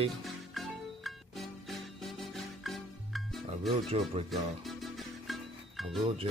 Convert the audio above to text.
A real jailbreak, y'all. A real jailbreak.